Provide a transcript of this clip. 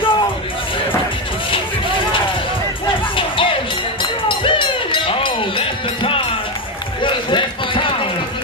Oh, that's the time. That's the time.